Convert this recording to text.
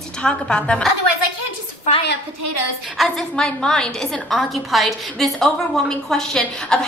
To talk about them. Otherwise, I can't just fry up potatoes as if my mind isn't occupied this overwhelming question of